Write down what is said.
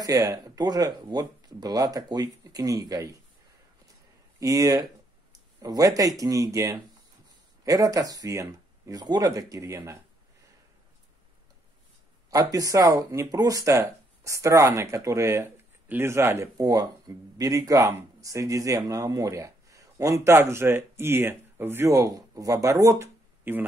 Тоже вот была такой книгой. И в этой книге Эратосфен из города Кирена описал не просто страны, которые лежали по берегам Средиземного моря, он также и ввел в оборот и в